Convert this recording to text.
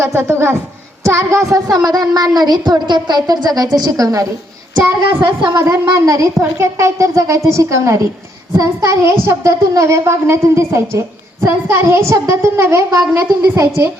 तो घास. चार घासात समाधान मानणारी, थोडक्यात काय तर जगायचं शिकवणारी. चार घासात समाधान मानणारी, थोडक्यात काय तर जगायचं शिकवणारी. संस्कार हे शब्दातून नव्हे, वागण्यातून दिसायचे. संस्कार हे शब्दातून नव्हे, वागण्यातून दिसायचे.